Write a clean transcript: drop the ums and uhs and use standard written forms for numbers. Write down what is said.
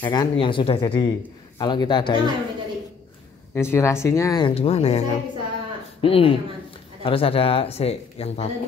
Ya kan, yang sudah jadi. Kalau kita ada inspirasinya yang di mana ya? Saya bisa Harus ada yang bagus.